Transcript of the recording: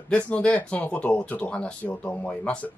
ですので、そのことをちょっとお話ししようと思います。